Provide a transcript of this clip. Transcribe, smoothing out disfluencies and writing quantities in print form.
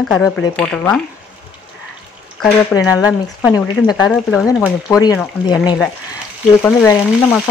கருவேப்பிலை போட்டுடலாம். கருவேப்பிலை நல்லா மிக்ஸ் பண்ணி விட்டுட்டு இந்த கருவேப்பிலை வந்து எனக்கு கொஞ்சம் பொரியணும் அந்த எண்ணெயில். இதுக்கு வந்து வேறு எந்த மசாலா.